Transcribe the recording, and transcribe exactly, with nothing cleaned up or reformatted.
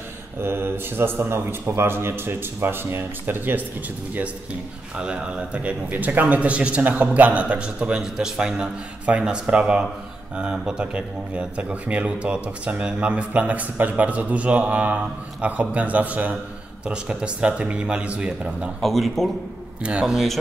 Y, się zastanowić poważnie, czy, czy właśnie czterdziestki, czy dwudziestki, ale, ale tak jak mówię, czekamy też jeszcze na Hopgana, także to będzie też fajna, fajna sprawa, bo tak jak mówię, tego chmielu to, to chcemy, mamy w planach sypać bardzo dużo, a, a Hopgun zawsze troszkę te straty minimalizuje, prawda? A Whirlpool? Nie. Planujecie?